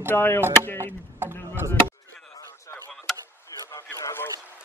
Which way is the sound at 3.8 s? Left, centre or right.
Left.